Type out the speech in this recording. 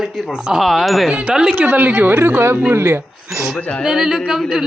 ആ അതെ, തള്ളിക്കോ തള്ളിക്കോ, ഒരു കുഴപ്പമില്ല. Delulu, come to.